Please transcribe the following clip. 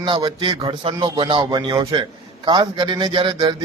વચ્ચે ઘર્ષણનો બનાવ બન્યો છે. ખાસ કરીને જ્યારે દર્દી